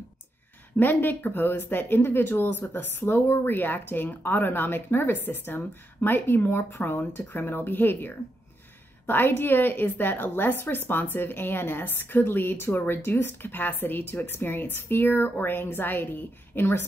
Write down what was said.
Mednick proposed that individuals with a slower reacting autonomic nervous system might be more prone to criminal behavior. The idea is that a less responsive ANS could lead to a reduced capacity to experience fear or anxiety in response.